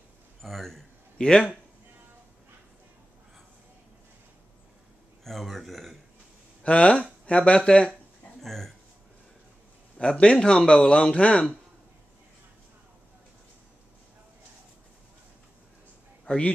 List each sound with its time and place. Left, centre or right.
0.4 s a man's voice: centre
1.1 s a man's voice: centre
5.2 s a sound: centre
6.6 s speech: left
8.4 s a sound: centre
9.9 s speech: left
16.3 s a man's voice: left